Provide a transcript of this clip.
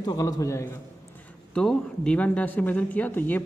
तो गलत हो जाएगा। तो D1 dash से मेजर किया तो ये।